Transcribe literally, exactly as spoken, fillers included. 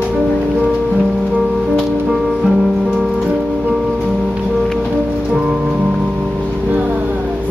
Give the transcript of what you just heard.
二。